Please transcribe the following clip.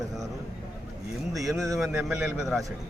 8 మంది ఎమ్మెల్యేల మీద రాశాడు.